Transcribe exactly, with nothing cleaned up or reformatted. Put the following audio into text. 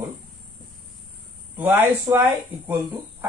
Twice y equal to.